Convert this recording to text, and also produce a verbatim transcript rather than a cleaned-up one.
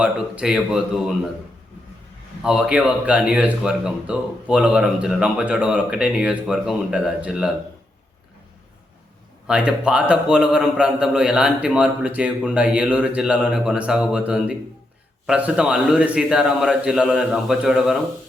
చేయబోతూ ఉన్నారు. ఆ ఒకే ఒక్క నియోజకవర్గంతో పోలవరం జిల్లా, రంపచోడవరం ఒక్కటే నియోజకవర్గం ఉంటుంది ఆ జిల్లాలో. అయితే పాత పోలవరం ప్రాంతంలో ఎలాంటి మార్పులు చేయకుండా ఏలూరు జిల్లాలోనే కొనసాగబోతోంది. ప్రస్తుతం అల్లూరి సీతారామరాజు జిల్లాలోని రంపచోడవరం.